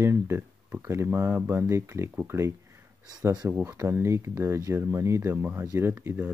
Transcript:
Send په کلمه باندې کلیک وکړئ. ستاسو غوښتنلیک د جرمني د مهاجرت ادارې.